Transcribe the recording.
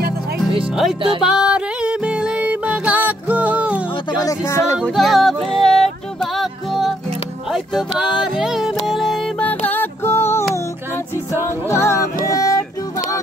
आइतबारे मेलैमा गएको कान्छीसँग भेट भएको, आइतबारे मेलैमा गएको कान्छीसँग भेट।